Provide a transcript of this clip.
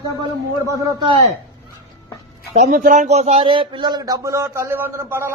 3 బస్సులు వస్తాయి. సంవత్సరానికి ఒకసారి పిల్లలకి డబ్బులు, తల్లిదండ్రులు పడాలి.